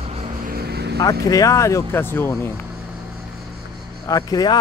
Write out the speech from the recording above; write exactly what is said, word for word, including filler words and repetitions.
A creare occasioni, a creare.